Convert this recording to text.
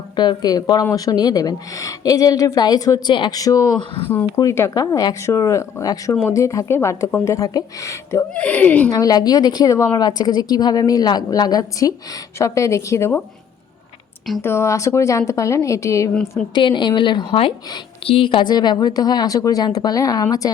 ডাক্তারকে পরামর্শ নিয়ে দেবেন। এই জেলটির প্রাইস হচ্ছে 120 টাকা, 100-র মধ্যেই থাকে, বাড়তে কমতে থাকে। তো আমি লাগিয়েও দেখিয়ে দেবো আমার বাচ্চাকে যে কীভাবে আমি লাগাচ্ছি, সবটাই দেখিয়ে দেবো। তো আশা করি জানতে পারলেন এটি 10 ml এর হয়, কী কাজে ব্যবহৃত হয় আশা করি জানতে পারলেন। আর আমার